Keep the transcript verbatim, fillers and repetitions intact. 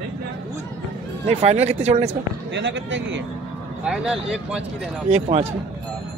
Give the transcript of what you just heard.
नहीं, फाइनल कितने छोड़ने इसका? देना कितने की है? फाइनल एक पाँच की देना। एक पाँच की।